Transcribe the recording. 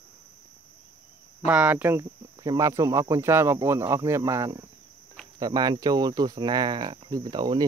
បាទអញ្ចឹងខ្ញុំបាទសូមអរគុណច្រើនបងប្អូនទាំងអស់គ្នាបាទដែលបានចូលទស្សនាវីដេអូនេះ។